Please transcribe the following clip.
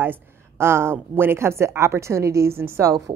when it comes to opportunities and so forth.